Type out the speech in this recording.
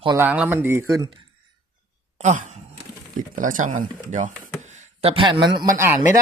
พอล้างแล้วมันดีขึ้น อ่ะ ปิดไปแล้วช่างมัน เดี๋ยว แต่แผ่นมันอ่านไม่ได้